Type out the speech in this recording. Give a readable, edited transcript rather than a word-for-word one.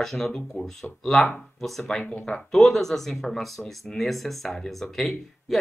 Página do curso. Lá você vai encontrar todas as informações necessárias, ok? E